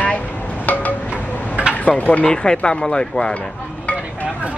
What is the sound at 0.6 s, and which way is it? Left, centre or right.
Wind chime, left.